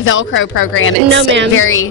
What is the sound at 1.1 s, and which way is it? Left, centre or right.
Speech, right.